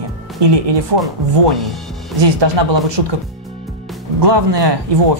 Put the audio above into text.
Или Элефон Вони. Здесь должна была быть шутка. Главная его